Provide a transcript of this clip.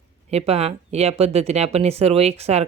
हे पहा, या पद्धतीने आपण हे सर्व एकसारखं.